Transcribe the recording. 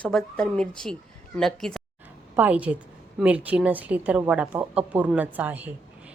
सोबत तर मिरची नक्कीच पाहिजेच. मिरची नसली तर वडापाव अपूर्णच आहे.